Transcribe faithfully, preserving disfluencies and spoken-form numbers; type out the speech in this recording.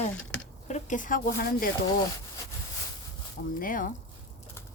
그렇게 사고 하는데도 없네요.